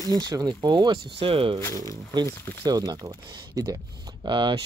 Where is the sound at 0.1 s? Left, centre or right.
Right.